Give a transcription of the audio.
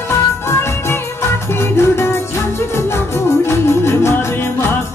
मारे।